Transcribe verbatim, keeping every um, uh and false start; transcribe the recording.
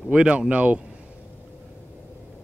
We don't know.